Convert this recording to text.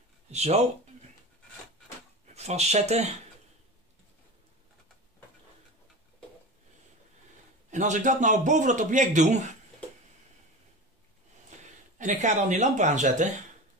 Zo. Vastzetten. En als ik dat nou boven dat object doe en ik ga dan die lamp aanzetten.